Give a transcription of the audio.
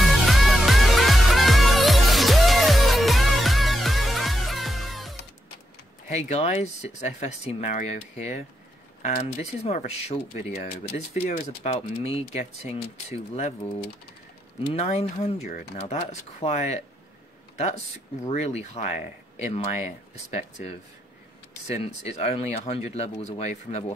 Hey guys, it's FST Mario here, and this is more of a short video, but this video is about me getting to level 900. Now that's really high in my perspective, since it's only 100 levels away from level